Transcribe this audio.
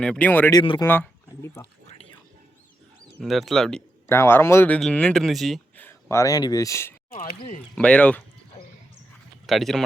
எப்படியும் ஒரு அடி இருந்திருக்கலாம். கண்டிப்பாக. இந்த இடத்துல அப்படி நான் வரும்போது இது நின்றுட்டு இருந்துச்சு, வரையும் அடி போயிடுச்சு. பைரவ் கடிச்சிட.